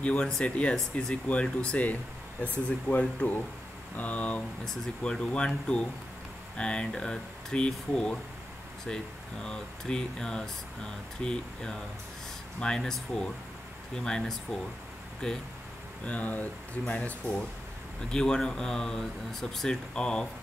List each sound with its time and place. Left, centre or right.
0.0 s speech: centre
4.6 s speech: centre
16.1 s speech: left
18.1 s speech: centre